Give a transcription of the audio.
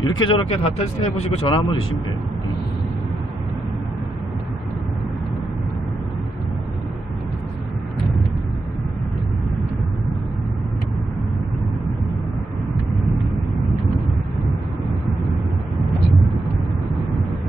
이렇게 저렇게 다 테스트 해보시고 전화 한번 주시면 돼요.